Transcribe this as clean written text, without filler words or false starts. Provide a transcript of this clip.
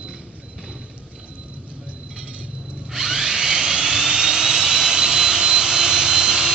(no speech)